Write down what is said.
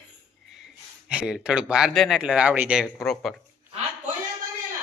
થોડુંક ભાર દે ને એટલે આવડી જાય પ્રોપર. હાથ ધોયા.